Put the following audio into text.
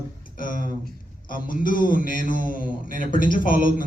ముందు నేను ఎప్పటి నుంచో ఫాలో అవుతున్నాను.